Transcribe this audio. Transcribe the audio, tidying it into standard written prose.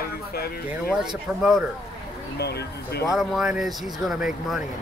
Dana White's a promoter. The bottom line is he's going to make money.